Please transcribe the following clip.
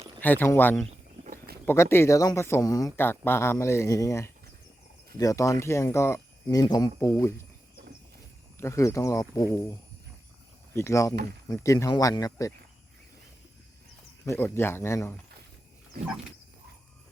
ให้ทั้งวัน ปกติจะต้องผสมกากปาล์มอะไรอย่างนี้ไง เดี๋ยวตอนเที่ยงก็มีนมปูอีก ก็คือต้องรอปู อีกรอบหนึ่งมันกินทั้งวันนะเป็ด ไม่อดอยากแน่นอน